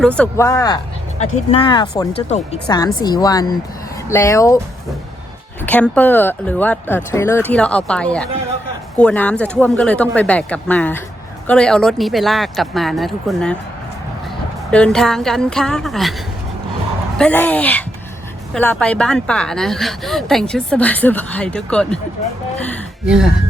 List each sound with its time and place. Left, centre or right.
0.0 s speech: centre
5.6 s a woman's voice: centre
14.7 s a woman's voice: centre
17.2 s a woman's voice: centre